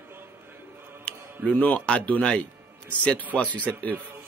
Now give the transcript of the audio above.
Le nom Adonai, 7 fois sur cette œuvre.